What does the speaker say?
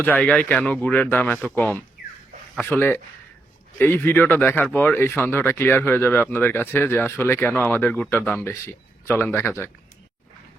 জায়গায় কেন গুড়ের দাম এত কম? আসলে এই ভিডিওটা দেখার পর এই সন্দেহটা ক্লিয়ার হয়ে যাবে আপনাদের কাছে যে আসলে কেন আমাদের গুড়টার দাম বেশি। চলেন দেখা যাক।